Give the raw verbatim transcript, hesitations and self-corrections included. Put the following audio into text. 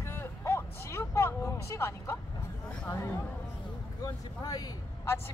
그, 어, 지우번 음식 아닌가? 아니. 그건 지파이. 아, 지.